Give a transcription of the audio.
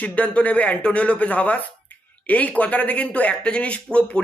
সিদ্ধান্ত নেবে Antonio Lopez Habas. এই কথাটাতে কিন্তু একটা জিনিস পুরো।